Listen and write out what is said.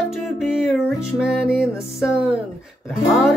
To be a rich man in the sun, with a heart.